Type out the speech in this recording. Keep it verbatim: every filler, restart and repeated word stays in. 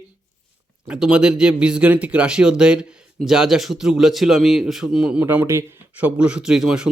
তোমাদের যে বীজগাণিতিক রাশি অধ্যায়ের যা যা সূত্রগুলো ছিল, আমি মোটামুটি সবগুলো সূত্রই তোমার।